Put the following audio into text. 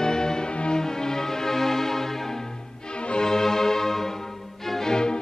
(no speech)